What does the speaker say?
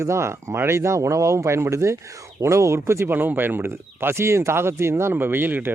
தான் மழை தான் உணவாகவும் பயன்படுது, உணவை உற்பத்தி பண்ணவும் பயன்படுது. பசியையும் தாகத்தையும் தான் நம்ம வெயில்கிட்ட.